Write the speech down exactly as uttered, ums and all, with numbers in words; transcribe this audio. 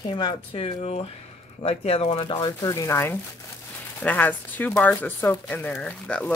Came out to, like the other one, a dollar thirty-nine. And it has two bars of soap in there that look